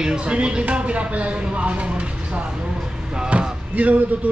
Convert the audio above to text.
Si Ricky daw, pinapayagan na maaga umalis sa ano. Ah. Hindi daw natutulog.